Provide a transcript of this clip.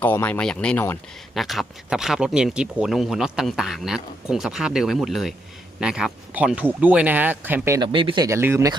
กอไมล์มาอย่างแน่นอนนะครับสภาพรถเนียนกริบหัวนงหัวน็อตต่างๆนะคงสภาพเดิมไว้หมดเลยนะครับผ่อนถูกด้วยนะฮะแคมเปญดอกเบี้ยพิเศษอย่าลืมนะ